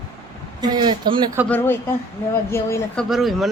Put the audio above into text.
તમને ખબર હોય કાં લેવા ગયા હોય ને ખબર હોય મને.